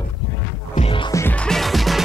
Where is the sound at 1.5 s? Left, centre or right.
Centre.